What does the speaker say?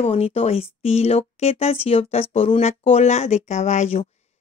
Bonito estilo. ¿Qué tal si optas por una cola de caballo?